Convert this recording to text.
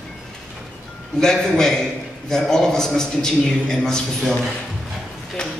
Led the way that all of us must continue and must fulfill.